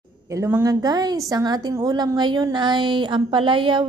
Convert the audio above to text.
Hello mga guys, ang ating ulam ngayon ay ampalaya.